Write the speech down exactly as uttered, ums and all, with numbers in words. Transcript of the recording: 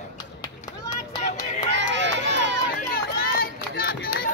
Relax out there. You got this.